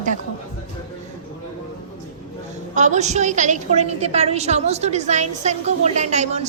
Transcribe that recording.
দেখো, অবশ্যই কালেক্ট করে নিতে পারো এই সমস্ত design Senco gold and diamond.